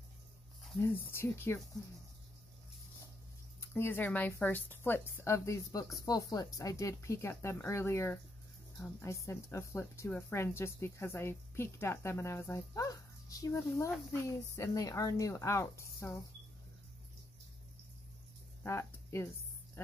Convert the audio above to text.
This is too cute. These are my first flips of these books, full flips. I did peek at them earlier. I sent a flip to a friend just because I peeked at them and I was like, oh, she would love these. And they are new out, so that is